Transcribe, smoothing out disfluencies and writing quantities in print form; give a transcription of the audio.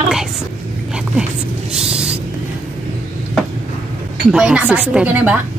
Guys, lihat guys. Mbak Enak, Mbak, turu asisten. Kene, Mbak.